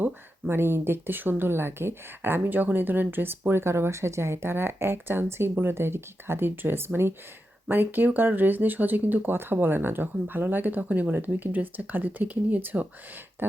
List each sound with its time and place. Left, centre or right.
0.0 s speech: right